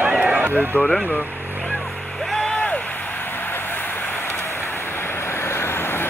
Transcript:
Dore nga.